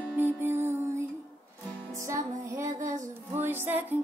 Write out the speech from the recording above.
Me be lonely. Inside my head there's a voice that can.